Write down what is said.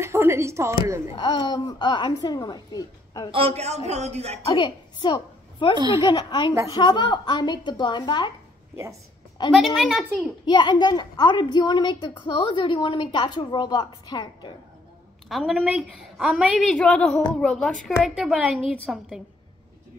Down and he's taller than me. I'm sitting on my feet. Okay, I'll probably do that too. Okay, so first we're gonna. How about I make the blind bag? Yes. And but it might not see you. Yeah, and then Aarib, do you want to make the clothes or do you want to make the actual Roblox character? I'm gonna make. I maybe draw the whole Roblox character, but I need something.